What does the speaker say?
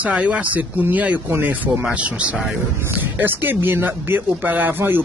Sa yo a, se kounye a yo konnen enfòmasyon sa yo? Èske byen oparavan yo.